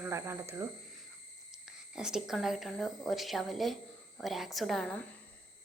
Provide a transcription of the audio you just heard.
ഉണ്ടാക്കാൻ പറ്റത്തുള്ളൂ. സ്റ്റിക്ക് ഉണ്ടാക്കിയിട്ടുണ്ട്. ഒരു ഷവല്, ഒരു ആക്സ് വേണം.